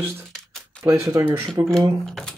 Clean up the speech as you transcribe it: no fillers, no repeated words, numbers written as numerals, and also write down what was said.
Just place it on your super glue.